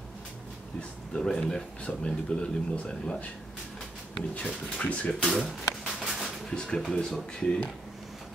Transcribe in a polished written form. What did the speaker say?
The right and left submandibular lymph nodes are enlarged. Let me check the prescapular. Prescapular is okay.